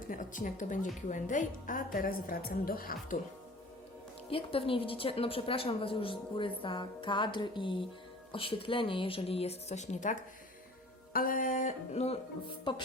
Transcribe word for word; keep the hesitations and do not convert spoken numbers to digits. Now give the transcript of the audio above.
Odcinek to będzie Q and A, a teraz wracam do haftu. Jak pewnie widzicie, no przepraszam Was już z góry za kadr i oświetlenie, jeżeli jest coś nie tak, ale no w poprzednim